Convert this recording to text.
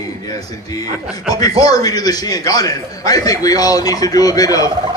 Yes, indeed. But before we do the Sheehan Gonnen, I think we all need to do a bit of